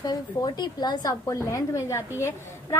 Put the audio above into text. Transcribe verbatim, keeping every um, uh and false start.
Forty plus आपको length मिल जाती है।